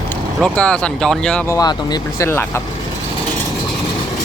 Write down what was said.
รถก็สัญจรเยอะเพราะว่าตรงนี้เป็นเส้นหลักครับ